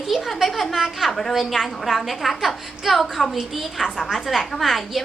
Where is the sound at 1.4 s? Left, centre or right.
Centre.